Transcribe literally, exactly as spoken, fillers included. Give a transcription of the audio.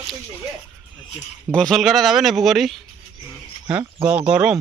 গোসল করা যাবে না পুকুরি? হ্যাঁ, গরম।